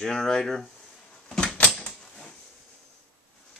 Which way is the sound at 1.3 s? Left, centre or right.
Centre.